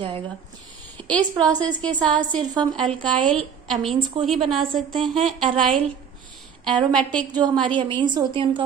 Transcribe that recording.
जाएगा। इस प्रोसेस के साथ सिर्फ हम एल्काइल अमीन्स को ही बना सकते हैं। एराइल एरोमेटिक जो हमारी अमीन्स होती हैं उनका